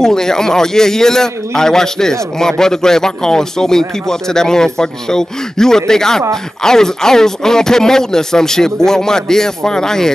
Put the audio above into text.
In here. I'm oh yeah, he in there. All right, watch this. On my brother grave, I called so many people up to that motherfucking show. You would think I was promoting or some shit, boy. On my dead father, I had.